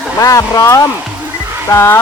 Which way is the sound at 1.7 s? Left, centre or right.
Left.